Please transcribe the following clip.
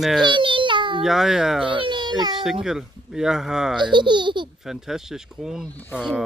Jeg er ikke single. Jeg har en fantastisk kone, og